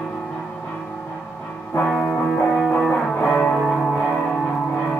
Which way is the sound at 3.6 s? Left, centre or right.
Centre.